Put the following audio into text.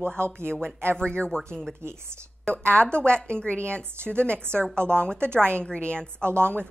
Will help you whenever you're working with yeast. So add the wet ingredients to the mixer along with the dry ingredients, along with